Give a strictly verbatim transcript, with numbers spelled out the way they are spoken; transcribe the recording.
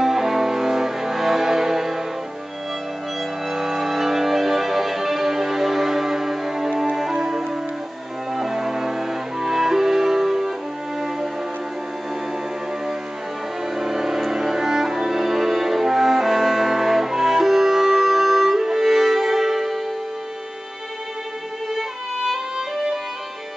(no speech)